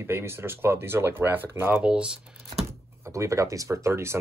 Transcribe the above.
Baby-Sitters Club. These are like graphic novels. I believe I got these for 30 cents.